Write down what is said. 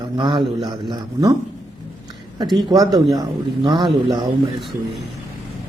5လို့လာသလားပေါ့နော်။ဒီကွာ3ညကိုဒီ5လို့လာအောင်မယ်ဆိုရင်။